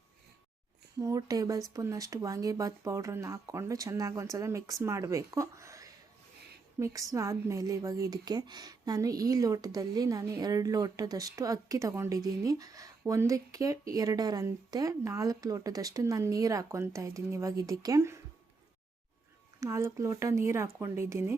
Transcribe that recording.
3 table ಸ್ಪೂನಷ್ಟು ವಾಂಗಿಬಾತ್ ಪೌಡ್ರನ್ನ ಹಾಕ್ಕೊಂಡು ಚೆನ್ನಾಗಿ ಒಂದ್ಸಲ ಮಿಕ್ಸ್ ಮಾಡಬೇಕು. ಮಿಕ್ಸ್ ಆದಮೇಲೆ ಇವಾಗ ಇದಕ್ಕೆ ನಾನು ಈ ಲೋಟದಲ್ಲಿ ನಾನು 2 ಲೋಟದಷ್ಟು ಅಕ್ಕಿ ತೊಗೊಂಡಿದ್ದೀನಿ. 1ಕ್ಕೆ 2ರಂತೆ 4 ಲೋಟದಷ್ಟು ನಾನು ನೀರು ಹಾಕ್ಕೊತಾ ಇದ್ದೀನಿ. ಇವಾಗ ಇದಕ್ಕೆ 4 ಲೋಟ ನೀರು ಹಾಕ್ಕೊಂಡಿದ್ದೀನಿ.